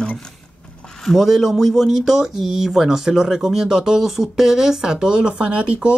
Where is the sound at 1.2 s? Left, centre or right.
Centre.